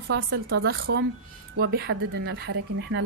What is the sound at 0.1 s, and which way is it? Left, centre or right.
A woman's voice, right.